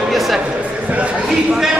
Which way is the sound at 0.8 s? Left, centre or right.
Right.